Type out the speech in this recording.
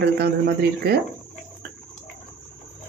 தகுந்த மாதிரி இருக்குது.